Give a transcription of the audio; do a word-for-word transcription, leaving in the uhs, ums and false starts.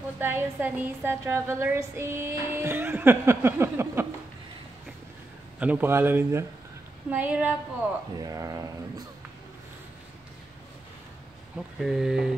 Po tayo sa Nisa Travelers Inn. Anong pangalan niya? Mayra po. Yan. Okay.